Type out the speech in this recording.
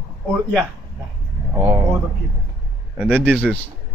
Oh yeah, right. Oh. All the people. And then this is.